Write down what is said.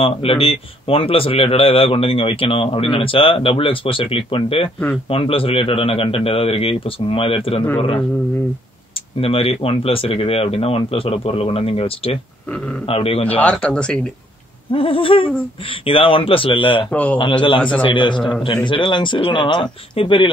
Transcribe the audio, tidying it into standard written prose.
இல்லாட்டி OnePlus ரிலேட்டடா ஏதாவது கொண்டு வந்து இங்க வைக்கணும் அப்படின்னு நினைச்சா double exposure click பண்ணிட்டு OnePlus ரிலேட்டடான கண்டென்ட் ஏதாவது இருக்கு. இப்போ சும்மா இதை எடுத்துட்டு வந்து போடுறேன். இந்த மாதிரி OnePlus இருக்குது அப்படின்னா OnePlusஓட பொருளை கொண்டு வந்து இங்க வச்சுட்டு அப்படியே கொஞ்சம் ஹார்ட் அந்த சைடு. இதான் OnePlusல இல்ல, அதனால லங்ஸ் சைடு வச்சிட்டேன். ரெண்டு சைடும் லங்ஸ் இருக்கணும். இது பெரிய.